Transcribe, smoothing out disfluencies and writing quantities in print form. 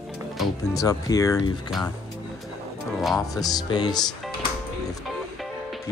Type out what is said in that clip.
Opens up here, you've got a little office space. They've